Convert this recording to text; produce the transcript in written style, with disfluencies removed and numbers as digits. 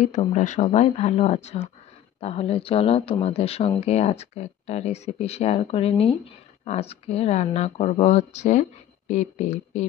তোমরা সবাই ভালো আছো। তাহলে চলো তোমাদের সঙ্গে আজকে একটা রেসিপি শেয়ার করে নিই। আজকে রান্না করব হচ্ছে পেঁপে।